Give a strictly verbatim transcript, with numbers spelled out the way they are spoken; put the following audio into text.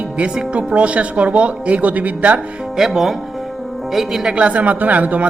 Basic to pro শেষ করব এই গতিবিদ্যার, এবং এই তিনটা ক্লাসের মাধ্যমে আমি তোমাদের।